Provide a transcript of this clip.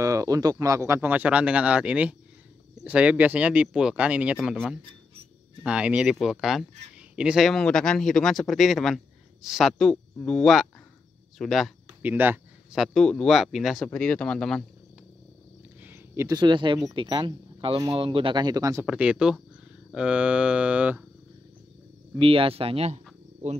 Untuk melakukan pengecoran dengan alat ini, saya biasanya dipulkan ininya teman-teman. Nah, ininya dipulkan. Ini saya menggunakan hitungan seperti ini teman. 1, 2 sudah pindah, 1, 2 pindah, seperti itu teman-teman. Itu sudah saya buktikan kalau menggunakan hitungan seperti itu, biasanya.